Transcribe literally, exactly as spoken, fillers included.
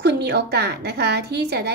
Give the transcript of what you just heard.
คุณมีโอกาสนะคะที่จะได้